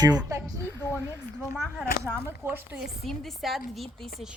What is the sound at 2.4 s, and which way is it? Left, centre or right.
Speech, right.